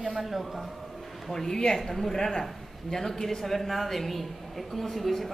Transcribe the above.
Llaman loca. Olivia, estás muy rara. Ya no quiere saber nada de mí. Es como si hubiese